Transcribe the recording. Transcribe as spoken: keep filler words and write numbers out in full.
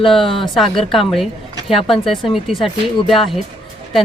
सागर कांबळे ह्या पंचायत समितीसाठी उभ्या आहेत.